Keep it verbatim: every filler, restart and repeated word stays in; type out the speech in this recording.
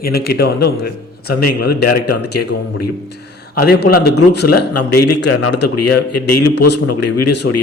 எனக்கிட்ட வந்து உங்கள் சந்தேகங்களை வந்து டேரெக்டாக வந்து கேட்கவும் முடியும். அதே போல் அந்த குரூப்ஸில் நம்ம டெய்லி க நடத்தக்கூடிய, டெய்லி போஸ்ட் பண்ணக்கூடிய வீடியோஸோடைய.